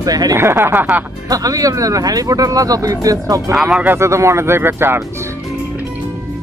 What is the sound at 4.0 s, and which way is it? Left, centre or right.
Speech, right.